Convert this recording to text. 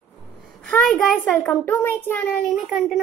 Hi guys, welcome to my channel. இன்னைக்கு வந்துட்டு.